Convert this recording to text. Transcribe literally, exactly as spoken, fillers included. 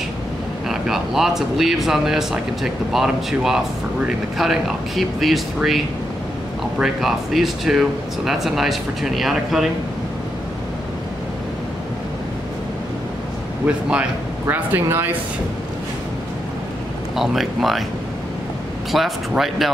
And I've got lots of leaves on this. I can take the bottom two off for rooting the cutting. I'll keep these three. I'll break off these two. So that's a nice Fortuniana cutting. With my grafting knife, I'll make my cleft right down.